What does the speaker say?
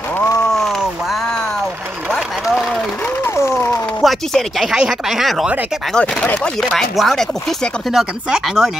Oh, wow, hay quá các bạn ơi. Wow, chiếc xe này chạy hay hả các bạn ha. Rồi ở đây các bạn ơi, ở đây có gì đây bạn? Wow, ở đây có một chiếc xe container cảnh sát bạn ơi nè.